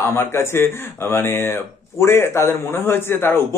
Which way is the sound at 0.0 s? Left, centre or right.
Left.